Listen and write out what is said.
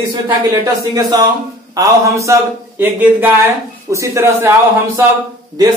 इसमें था कि let us sing a song, आओ हम सब एक गीत गाएं। उसी तरह से आओ हम सब देश।